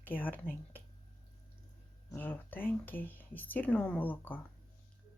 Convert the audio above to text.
Такий гарненький. Жовтенький, із цільного молока.